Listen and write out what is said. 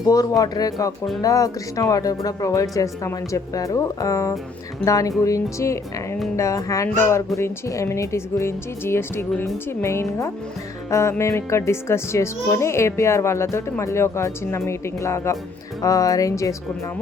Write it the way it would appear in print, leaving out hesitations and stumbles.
Bore వాటరే కాకుండా Krishna water కూడా ప్రొవైడ్ చేస్తామని చెప్పారు. దాని గురించి and hand over గురించి, ఎమ్యూనిటీస్ గురించి, జిఎస్టీ గురించి మెయిన్గా మేము ఇక్కడ డిస్కస్ చేసుకొని ఏపీఆర్ వాళ్ళతోటి మళ్ళీ ఒక చిన్న మీటింగ్ లాగా అరేంజ్ చేసుకున్నాము.